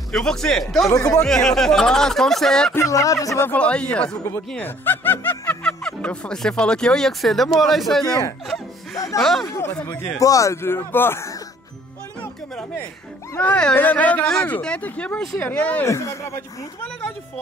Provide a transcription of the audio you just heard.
Eu vou com você. Então eu vou com o Boquinha. Nossa, como você é pilantra, você vai falar. Olha. Posso com o Boquinha? Você falou que eu ia com você. Demorou isso aí mesmo. Hã? Pode, pode. Ele não é o cameraman? Não, eu ia gravar de dentro aqui, parceiro. E aí? Você vai gravar de muito mais legal de fora.